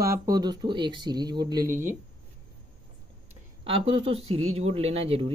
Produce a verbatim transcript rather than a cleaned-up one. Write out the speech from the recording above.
आप दोस्तों एक सीरीज बोर्ड ले लीजिए। आपको दोस्तों सीरीज बोर्ड लेना जरूरी।